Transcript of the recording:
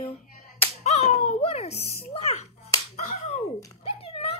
Oh, what a slap! Oh, that did not.